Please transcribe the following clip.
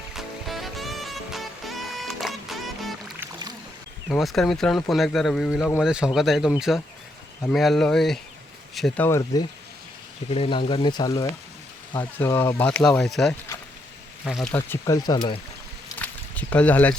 नमस्कार मित्रांनो, पुन्हा एकदा रवी व्लॉगमध्ये स्वागत आहे तुमचं. आम्ही आलो आहे शेतावरती, तिकडे नांगरणी चालू आहे. आज भात लावायचा आहे. आता चिखल चालू आहे. चिखल झाल्याच्या.